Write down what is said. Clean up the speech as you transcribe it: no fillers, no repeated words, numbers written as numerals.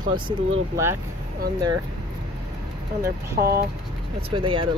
Close, see the little black on their paw. That's where they add a